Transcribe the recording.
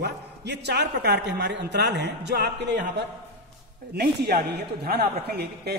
ये चार प्रकार के हमारे अंतराल हैं जो आपके लिए यहाँ पर नई चीज आ गई है, तो ध्यान आप रखेंगे कि।